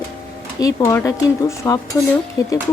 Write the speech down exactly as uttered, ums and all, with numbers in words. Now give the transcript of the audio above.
এই পরোটা কিন্তু সফট হলেও খেতে খুব।